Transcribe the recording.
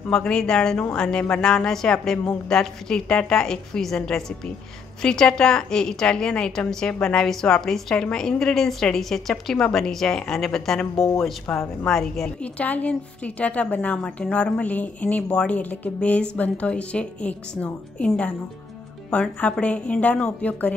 મગની દાળનું અને બનાવવાના છે આપણે મૂંગ દાળ ફ્રીટાટા, એક ફ્યુઝન રેસીપી. ફ્રીટાટા એ ઇટાલિયન આઇટમ છે, બનાવીશું આપણી સ્ટાઇલમાં. ઇન્ગ્રેડિયન્ટ્સ રેડી છે, ચપટીમાં બની જાય અને બધાને બહુ જ ભાવે. મારી ગયા ઇટાલિયન ફ્રીટાટા બનાવવા માટે નોર્મલી એની બોડી એટલે કે બેઝ બનતો હોય છે એગ્સનો, ઈંડાનો, પણ આપણે ઈંડાનો ઉપયોગ કર્યા.